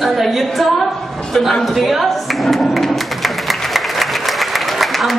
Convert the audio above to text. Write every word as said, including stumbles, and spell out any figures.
An der Gitarre, den Andreas. Am